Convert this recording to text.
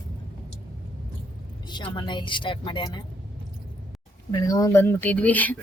ಶಾಮಣ್ಣ ಇಲ್ಲಿ ಸ್ಟಾರ್ಟ್ ಮಾಡ್ಯಾನ. ಬೆಳಗಾವಿ ಬಂದ್ಬಿಟ್ಟಿದ್ವಿ.